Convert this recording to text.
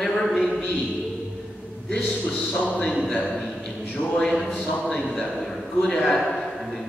Whatever it may be, this was something that we enjoy and something that we are good at, and we